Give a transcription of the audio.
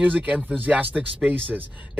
Music enthusiastic spaces.